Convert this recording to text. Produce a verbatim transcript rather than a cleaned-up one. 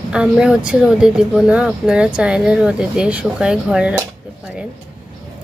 আমরা হচ্ছে রোদে দিব না, আপনারা চাইলে রোদে দিয়ে শুকায় ঘরে রাখতে পারেন।